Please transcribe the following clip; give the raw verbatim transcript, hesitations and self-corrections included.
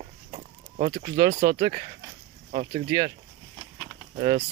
Artık kuzuları sattık. Artık diğer e,